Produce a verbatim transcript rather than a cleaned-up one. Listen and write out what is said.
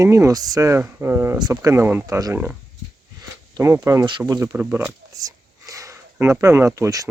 Мінус — це е, слабке навантаження. Тому, певно, що буде прибиратися. Напевно, а точно.